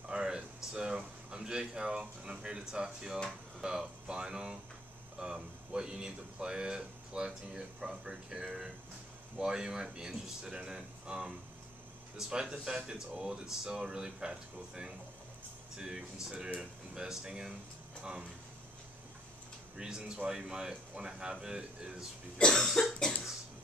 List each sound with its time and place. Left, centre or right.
0.1 s a sound: centre
3.3 s speech: centre
19.8 s speech: centre
22.4 s cough: centre